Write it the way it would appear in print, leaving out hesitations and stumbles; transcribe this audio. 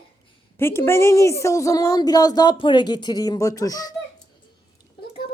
Peki ben en iyisi o zaman biraz daha para getireyim Batuş.